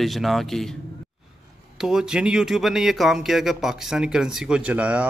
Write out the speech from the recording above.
जिन्ना की। तो जिन यूट्यूबर ने ये काम किया कि पाकिस्तानी करेंसी को जलाया।